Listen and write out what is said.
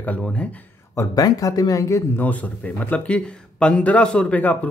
का लोन है और बैंक खाते में आएंगे 900 रुपये, मतलब कि 1500 रुपये का।